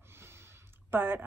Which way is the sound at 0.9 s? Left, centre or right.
Right.